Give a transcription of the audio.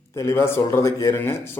தெளிவாக சொல்கிறத கேளுங்க.